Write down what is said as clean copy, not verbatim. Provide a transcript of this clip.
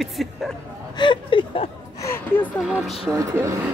Я сама в шоке.